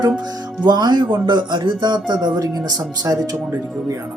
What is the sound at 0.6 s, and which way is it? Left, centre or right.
Speech, right.